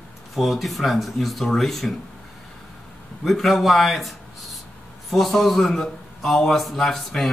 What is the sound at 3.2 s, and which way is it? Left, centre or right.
A man's voice, centre.